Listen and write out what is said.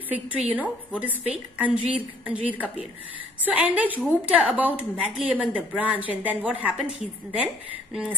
Fig tree, you know what is fig? Anjeer ka ped. So Andrej hopped about madly among the branch, and then what happened? He then